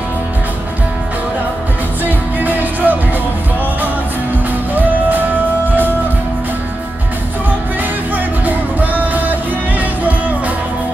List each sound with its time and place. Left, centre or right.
2.0 s music: right
4.7 s music: right
8.5 s music: right